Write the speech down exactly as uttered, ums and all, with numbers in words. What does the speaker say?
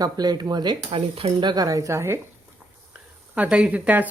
प्लेटमध्ये आणि थंड करायचं आहे. आता इथे त्याच.